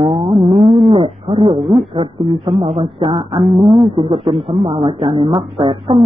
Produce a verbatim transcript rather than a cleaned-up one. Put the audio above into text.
นี่แหละเขาเรียกวิรติสัมมาวาจาอันนี้จึงจะเป็นสัมมาวาจาในมรรคแปดต้อง